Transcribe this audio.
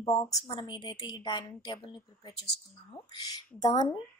Box మనం ఏదైతే ఈ డైనింగ్ టేబుల్ని ప్రిపేర్ చేసుకున్నామో దాన్ని.